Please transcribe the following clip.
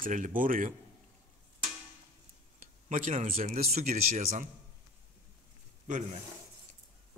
Boruyu makinenin üzerinde su girişi yazan bölüme.